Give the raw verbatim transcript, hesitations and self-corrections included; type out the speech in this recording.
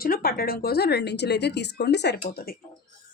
పట్టడం కోసం రెండు ఇంచులు అయితే తీసుకోండి, సరిపోతుంది.